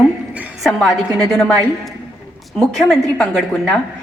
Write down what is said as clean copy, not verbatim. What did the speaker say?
സംവാദിക്കുന്നതിനുമായി മുഖ്യമന്ത്രി പങ്കെടുക്കുന്ന.